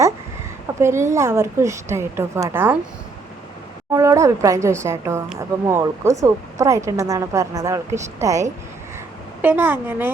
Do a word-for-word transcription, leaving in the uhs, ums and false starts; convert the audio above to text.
അപ്പോൾ എല്ലാവർക്കും ഇഷ്ടമായിട്ടോ പടം. മോളോട് അഭിപ്രായം ചോദിച്ചാട്ടോ. അപ്പോൾ മോൾക്ക് സൂപ്പറായിട്ടുണ്ടെന്നാണ് പറഞ്ഞത്, അവൾക്ക് ഇഷ്ടമായി. പിന്നെ അങ്ങനെ.